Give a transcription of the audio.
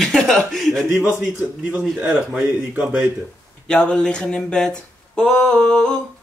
Ja, die was niet erg, maar je kan beter. Ja, we liggen in bed. Oh.